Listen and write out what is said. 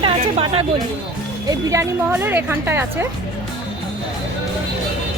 আছে বাটাগলি, এই বিরিয়ানি মহলের এখানটায় আছে।